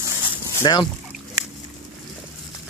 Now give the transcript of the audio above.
Down.